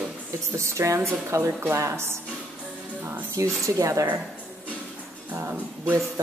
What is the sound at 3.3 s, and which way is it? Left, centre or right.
Speech, right.